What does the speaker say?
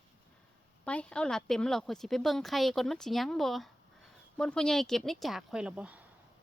ไป เอาล่ะ เต็มแล้ว ข้อยสิไปเบิ่งไข่ก่อน มันสิยังบ่ บ่อนพ่อใหญ่เก็บนี่จากข้อยละบ่